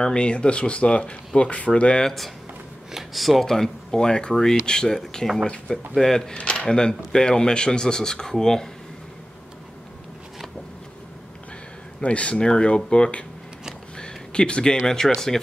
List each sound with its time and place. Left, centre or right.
0.0 s speech: centre
2.0 s speech: centre
6.3 s speech: left
12.0 s speech: left; by 15.4 s centre